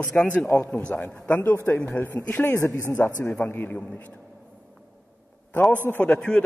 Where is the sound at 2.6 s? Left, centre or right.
Left.